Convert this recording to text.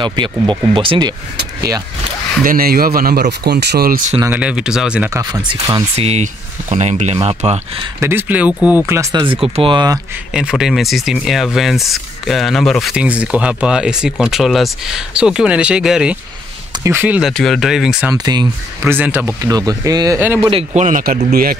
Pia kubwa kubwa, si ndio? Yeah. Then you have a number of controls. Unaangalia vitu zao zinakaa fancy fancy. Kuna emblem hapa. The display huku, clusters ziko poa, infotainment system, air vents, number of things ziko hapa, AC controllers. So ukiwa unaendesha hii gari, you feel that you are driving something presentable kidogo. Anybody akikuona na kadudu yake.